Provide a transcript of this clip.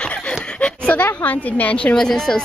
So that Haunted Mansion wasn't so